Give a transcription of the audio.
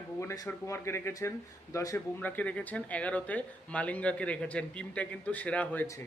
ভুবনেশ্বর কুমারকে রেখেছেন, 10-এ বুমরাকে রেখেছেন, 11-তে মালিঙ্গাকে রেখেছেন। টিমটা কিন্তু সেরা হয়েছে।